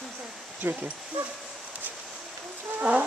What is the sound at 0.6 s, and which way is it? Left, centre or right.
Speech, right.